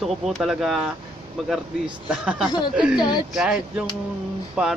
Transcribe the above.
Gusto ko po talaga mag-artista. Kahit yung paano.